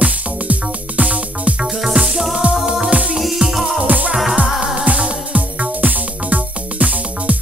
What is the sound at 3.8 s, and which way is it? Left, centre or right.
Music, right.